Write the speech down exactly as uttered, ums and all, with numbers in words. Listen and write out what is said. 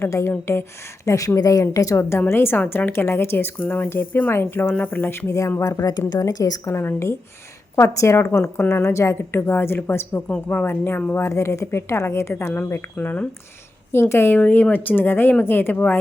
దయ ఉంటే, లక్ష్మీ దయ ఉంటే చూద్దాంలే, ఈ సంవత్సరానికి ఇలాగే చేసుకుందాం అని చెప్పి మా ఇంట్లో ఉన్న లక్ష్మీదేవి అమ్మవారి ప్రతిమతోనే చేసుకున్నానండి. కొత్త చీర ఒకటి కొనుక్కున్నాను, జాకెట్టు, గాజులు, పసుపు, కుంకుమ అవన్నీ అమ్మవారి దగ్గర అయితే పెట్టి అలాగైతే దండం పెట్టుకున్నాను. ఇంకా ఈమె వచ్చింది కదా, ఈమెకి అయితే.